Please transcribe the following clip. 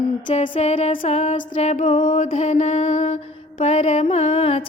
పంచశరశాస్త్రబోధన పరమా.